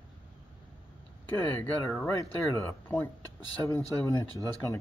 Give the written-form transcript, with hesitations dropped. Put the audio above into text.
Okay, I got it right there to 0.77 inches. That's going to